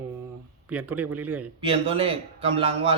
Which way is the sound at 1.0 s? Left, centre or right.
Right.